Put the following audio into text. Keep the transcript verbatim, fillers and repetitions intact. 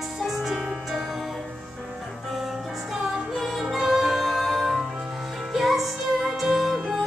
Success today, nothing can stop me now. Yesterday was.